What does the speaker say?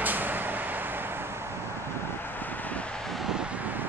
(no speech)